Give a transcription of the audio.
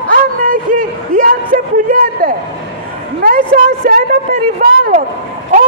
Αν έχει ή αν ξεπουλιέται. Μέσα σε ένα περιβάλλον.